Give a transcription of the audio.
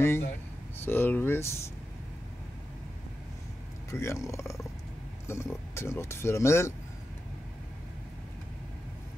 Service. Programvara då. Den har gått 384 mil.